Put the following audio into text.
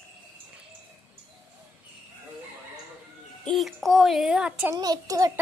ഈ കോഴി അച്ഛൻ നെറ്റ്.